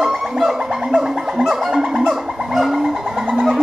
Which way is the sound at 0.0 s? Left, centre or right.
Centre.